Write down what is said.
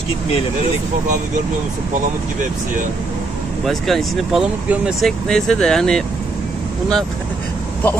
Gitmeyelim. Neresi ufak abi, görmüyor musun? Palamut gibi hepsi ya. Başkan şimdi palamut görmesek neyse de yani bunlar.